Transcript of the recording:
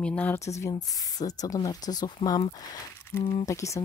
Narcyz, więc co do narcyzów mam taki